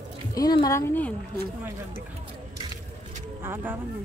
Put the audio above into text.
Yun na, marami na yan. Oh my God. Aagawan yan.